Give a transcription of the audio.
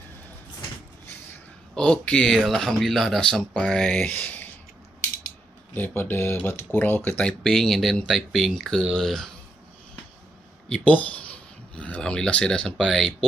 Okey, alhamdulillah dah sampai daripada Batu Kurau ke Taiping and then Taiping ke Ipoh. Alhamdulillah saya dah sampai Ipoh.